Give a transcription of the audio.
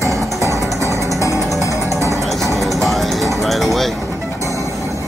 Nice little line hit right away.